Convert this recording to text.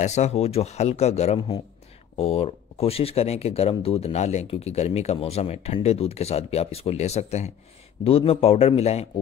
ऐसा हो जो हल्का गर्म हो, और कोशिश करें कि गर्म दूध ना लें क्योंकि गर्मी का मौसम है। ठंडे दूध के साथ भी आप इसको ले सकते हैं। दूध में पाउडर मिलाएं।